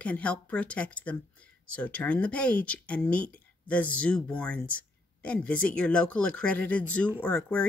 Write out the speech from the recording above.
can help protect them. So turn the page and meet the Zooborns. Then visit your local accredited zoo or aquarium.